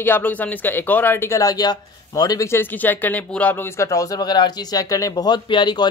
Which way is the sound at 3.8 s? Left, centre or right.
Left.